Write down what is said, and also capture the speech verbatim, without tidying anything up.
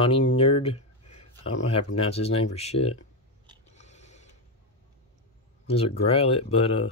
Nerd. I don't know how to pronounce his name for shit. There's a Growlithe, but uh,